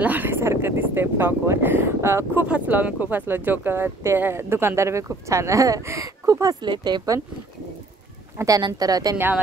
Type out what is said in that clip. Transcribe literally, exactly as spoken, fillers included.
लावल्यासारखं दिसतंय फ्रॉकवर. खूप हसलो आम्ही, खूप हसलो. जोक ते दुकानदार बी खूप छान, खूप हसले ते पण. त्यानंतर त्यांनी आम्हाला.